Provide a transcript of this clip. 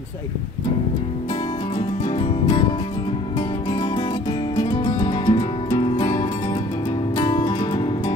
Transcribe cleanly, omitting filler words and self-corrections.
Safe.